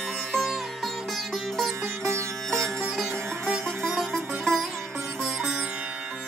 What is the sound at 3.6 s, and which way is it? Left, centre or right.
Music, right.